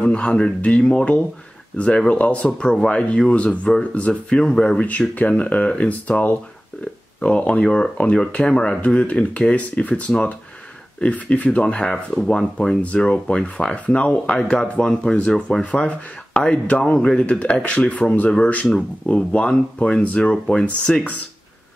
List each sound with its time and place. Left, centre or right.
0.0 s speech: centre